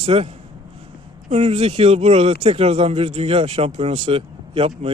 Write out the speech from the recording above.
Önümüzdeki yıl burada tekrardan bir dünya Şampiyonası yapmayı.